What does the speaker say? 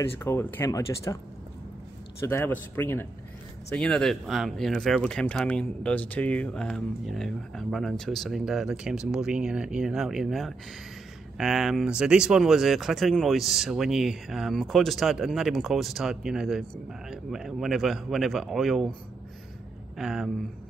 Is called cam adjuster. So they have a spring in it. So you know the variable cam timing, those two, run on two cylinder, the cams are moving in and out, in and out. So this one was a clattering noise when you cold start, and not even cold start. You know, the whenever oil.